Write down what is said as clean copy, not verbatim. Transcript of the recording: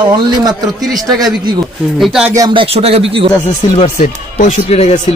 Only মাত্র 30 টাকায় বিক্রি করি। এটা আগে আমরা 100 টাকা বিক্রি করতে আছে সিলভার সেট 65 টাকা।